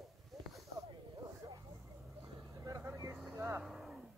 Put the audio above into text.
Bizim Erkan'ı geçtin ha.